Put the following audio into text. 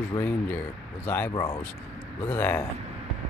Reindeer with eyebrows. Look at that.